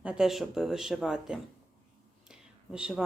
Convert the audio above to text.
На те, щоб вишивати.